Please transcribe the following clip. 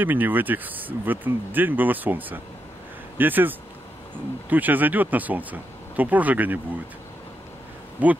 Времени в этот день было солнце. Если туча зайдет на солнце, то прожига не будет. Будет.